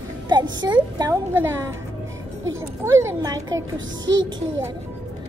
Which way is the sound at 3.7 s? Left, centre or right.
Right.